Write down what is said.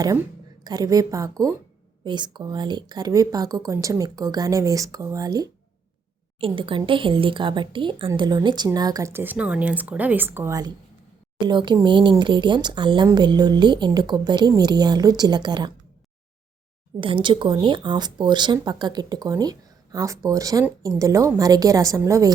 కారం, కరివేపాకు వేసుకోవాలి. కరివేపాకు కొంచెం ఎక్కువగానే వేసుకోవాలి, ఎందుకంటే హెల్దీ కాబట్టి. అందులోనే చిన్నగా కట్ చేసిన ఆనియన్స్ కూడా వేసుకోవాలి. ఇందులోకి మెయిన్ ఇంగ్రీడియంట్స్ అల్లం, వెల్లుల్లి, ఎండు కొబ్బరి, మిరియాలు, జీలకర్ర దంచుకొని హాఫ్ పోర్షన్ పక్కకెట్టుకొని హాఫ్ పోర్షన్ ఇందులో మరిగే రసంలో.